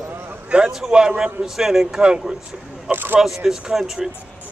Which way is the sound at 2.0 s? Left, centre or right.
Centre.